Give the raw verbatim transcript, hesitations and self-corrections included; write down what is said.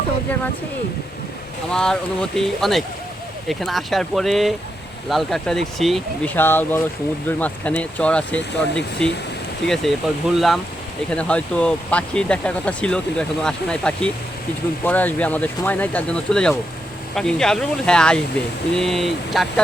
সমুদ্রের মাঝে। আমার অনুভূতি অনেক। এখানে আসার পরে লাল কাঁকড়া দেখছি, বিশাল বড় সমুদ্রের মাঝখানে চর আছে, চর দেখছি, ঠিক আছে। এরপর ঘুরলাম, এখানে হয়তো পাখি দেখার কথা ছিল কিন্তু এখনো আসে নাই পাখি, কিছুক্ষণ পরে আসবে, আমাদের সময় নাই তার জন্য চলে যাব। পাখি কি আসবে বলে? হ্যাঁ আসবে, তিনি চারটা।